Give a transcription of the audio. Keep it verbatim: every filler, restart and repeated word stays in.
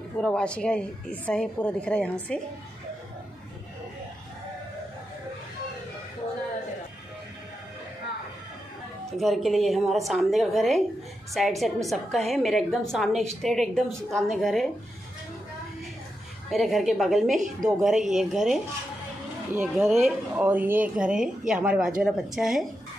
पूरा वाशी का हिस्सा है, पूरा दिख रहा है यहाँ से। घर के लिए ये हमारा सामने का घर है, साइड साइड में सबका है। मेरा एकदम सामने स्ट्रेट एकदम सामने घर है। मेरे घर के बगल में दो घर है, ये घर है, ये घर है और ये घर है। ये हमारे बाजू वाला बच्चा है।